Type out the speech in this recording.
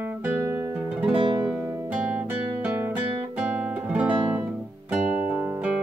(no speech)